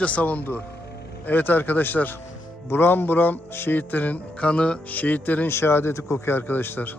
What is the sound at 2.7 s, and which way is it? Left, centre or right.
Speech, left.